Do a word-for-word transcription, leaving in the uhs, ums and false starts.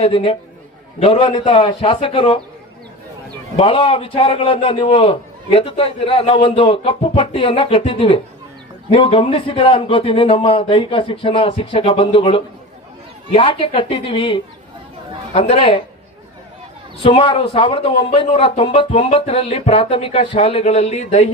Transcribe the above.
ಇದ್ದೀನಿ. ಗೌರವಾನ್ವಿತ ಶಾಸಕರು, ಬಹಳ ವಿಚಾರಗಳನ್ನ ನೀವು ಎತ್ತುತ್ತಾ ಇದ್ದೀರಾ. ನಾವೊಂದು ಕಪ್ಪು ಪಟ್ಟಿಯನ್ನ ಕಟ್ಟಿದ್ದೀವಿ. ನೀವು ಗಮನಿಸಿದ್ದೀರಾ ಅನ್ಕೋತೀನಿ. ನಮ್ಮ ದೈಹಿಕ ಶಿಕ್ಷಣ ಶಿಕ್ಷಕ ಬಂಧುಗಳು, ಯಾಕೆ ಕಟ್ಟಿದೀವಿ ಅಂದ್ರೆ, ಸುಮಾರು ಸಾವಿರದ ಒಂಬೈನೂರ ತೊಂಬತ್ತೊಂಬತ್ತರಲ್ಲಿ ಪ್ರಾಥಮಿಕ ಶಾಲೆಗಳಲ್ಲಿ ದೈಹಿಕ.